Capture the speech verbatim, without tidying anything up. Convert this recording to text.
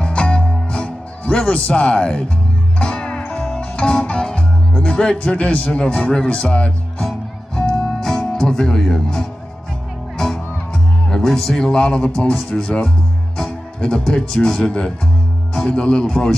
Riverside. And the great tradition of the Riverside Pavilion. And we've seen a lot of the posters up and the pictures in the in the little brochure.